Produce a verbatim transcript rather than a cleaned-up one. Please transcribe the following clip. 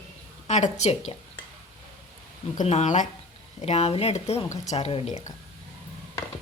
അടച്ച് വയ്ക്കാം. നമുക്ക് നാളെ രാവിലെ എടുത്ത് നമുക്ക് അച്ചാർ റെഡിയാക്കാം.